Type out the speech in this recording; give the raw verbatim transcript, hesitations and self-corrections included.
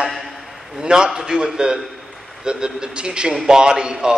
Not to do with the, the, the, the teaching body of.